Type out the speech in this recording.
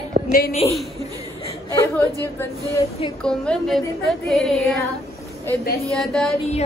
नहीं, एहो जे बंदे इत्थे घूमदे बथेरे आ, ए दुनियादारी।